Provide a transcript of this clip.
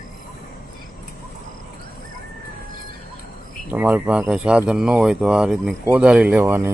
તમારી પાસે કંઈ સાધન ન હોય તો આ રીતની કોદાળી લેવાની.